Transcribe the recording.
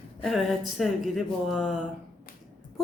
Evet sevgili boğa.